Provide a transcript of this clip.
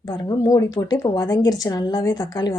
பாருங்கள், மூடி போட்டு இப்போ வதங்கிருச்சு நல்லாவே தக்காளி.